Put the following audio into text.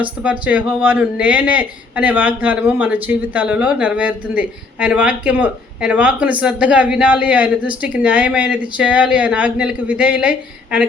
స్వస్థపరచు యెహోవాను నేనే అనే వాగ్దానము మన జీవితాలలో నెరవేరుతుంది. ఆయన వాక్కును శ్రద్ధగా వినాలి. ఆయన దృష్టికి న్యాయమైనది చేయాలి. ఆయన ఆజ్ఞలకు విధేయులై ఆయన.